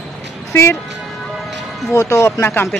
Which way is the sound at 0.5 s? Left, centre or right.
Left.